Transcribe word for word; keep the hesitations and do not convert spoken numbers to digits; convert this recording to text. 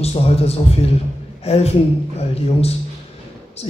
Musste heute so viel helfen, weil die Jungs sich